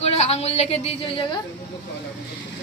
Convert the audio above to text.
করে আঙুল রেখে দিয়েছে ওই জায়গা।